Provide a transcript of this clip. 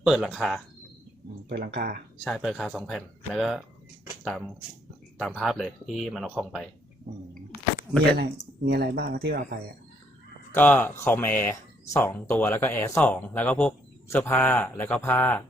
เปิดหลังคา เปิดหลังคา ใช่เปิดหลังคาสองแผ่น แล้วก็ตามภาพเลยที่มันเอาของไป มีอะไรบ้างที่เอาไปอ่ะ ก็คอมแอร์สองตัวแล้วก็แอร์สองแล้วก็พวกเสื้อผ้าแล้วก็ผ้า